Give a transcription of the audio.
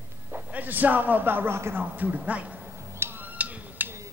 There's a song all about rocking on through the night.